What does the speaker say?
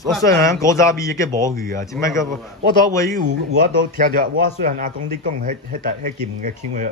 我细汉古早味叫无去啊，这摆阁我拄仔话有法度听著我细汉阿公伫讲，彼金门的腔话。